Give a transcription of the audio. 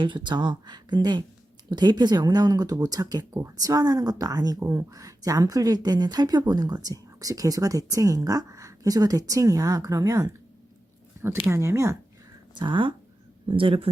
좋죠. 근데 뭐 대입해서 0 나오는 것도 못 찾겠고 치환하는 것도 아니고 이제 안 풀릴 때는 살펴보는 거지. 혹시 계수가 대칭인가? 계수가 대칭이야. 그러면 어떻게 하냐면, 자, 문제를